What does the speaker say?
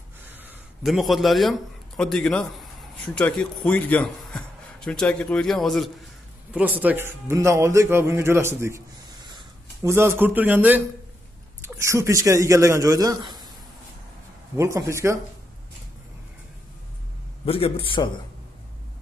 Дымоход lari ham oddiygina shunchaki qo'yilgan. Shunchaki qo'yilgan. Hozir просто так bundan oldik va bunga joylashtirdik. O'zingiz ko'rib turgandek, shu pechka egallagan joyda Vulqon pechka birga bir tushadi.